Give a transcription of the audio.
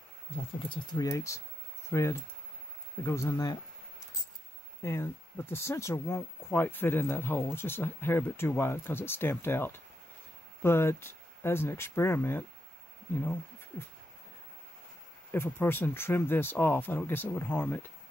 Because I think it's a 3/8 thread that goes in that. But the sensor won't quite fit in that hole. It's just a hair bit too wide because it's stamped out. But as an experiment, you know, if a person trimmed this off, I don't guess it would harm it.